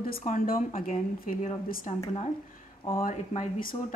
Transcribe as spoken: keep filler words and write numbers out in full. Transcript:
This condom, again failure of this tamponade, or it might be so